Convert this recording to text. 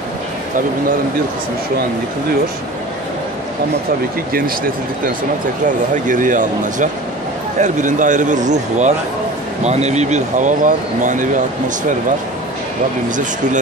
Tabii bunların bir kısmı şu an yıkılıyor. Ama tabii ki genişletildikten sonra tekrar daha geriye alınacak. Her birinde ayrı bir ruh var. Manevi bir hava var, manevi atmosfer var. Rabbimize şükürler.